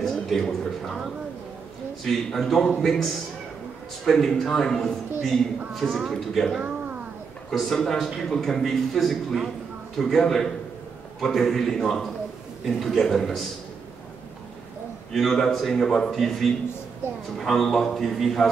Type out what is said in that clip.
A day with her family. See, and don't mix spending time with being physically together. Because sometimes people can be physically together, but they're really not in togetherness. You know that saying about TV? SubhanAllah, TV has